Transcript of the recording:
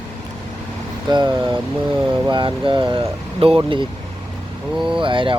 ก็เมื่อวานก็โดนอีก โอ้ไอเรา